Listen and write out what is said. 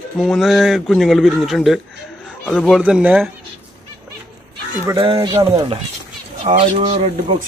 3 കുഞ്ഞുങ്ങൾ വിരിഞ്ഞിട്ടുണ്ട്. അതുപോലെ തന്നെ ഇവിടെ കാണുന്നുണ്ടോ ആ ഒരു റെഡ് ബോക്സ്.